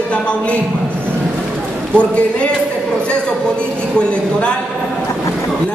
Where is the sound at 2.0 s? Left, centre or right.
Left.